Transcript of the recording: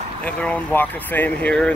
They have their own Walk of Fame here.